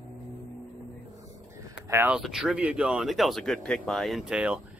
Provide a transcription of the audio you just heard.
How's the trivia going? I think that was a good pick by Intail.